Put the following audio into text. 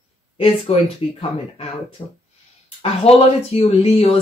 is going to be coming out. A whole lot of you Leos.